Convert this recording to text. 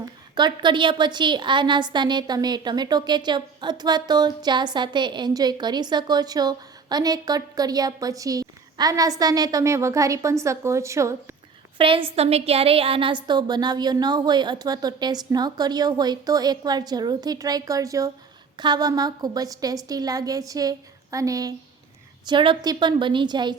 Cut કર્યા પછી આ નાસ્તાને તમે ટમેટો કેચઅપ અથવા તો ચા સાથે એન્જોય કરી શકો છો અને કટ કર્યા પછી આ નાસ્તાને તમે વઘારી પણ શકો છો. ફ્રેન્ડ્સ, તમે ક્યારેય આ નાસ્તો બનાવ્યો ન હોય અથવા તો ટેસ્ટ ન કર્યો હોય તો એકવાર જરૂરથી ટ્રાય કરજો. ખાવામાં ખૂબ જ ટેસ્ટી લાગે છે અને ઝડપથી પણ બની જાય.